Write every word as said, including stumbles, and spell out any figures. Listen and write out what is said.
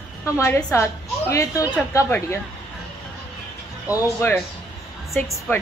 हमारे साथ। ये तो छक्का पड़ गया, ओवर सिक्स पड़।